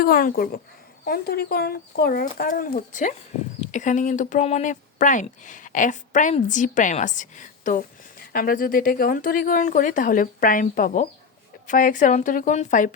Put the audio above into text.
অন্তরীকরণ করব। অন্তরীকরণ করার কারণ হচ্ছে এখানে কিন্তু প্রমাণে prime f prime g prime আছে। তো আমরা যদি এটাকে অন্তরীকরণ করি তাহলে প্রাইম পাবো। ফাই এক্সের অন্তরীকরণ ফাই।